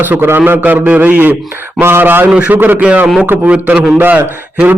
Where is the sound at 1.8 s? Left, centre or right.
Right.